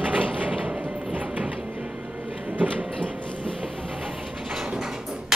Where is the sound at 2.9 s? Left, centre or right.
Right.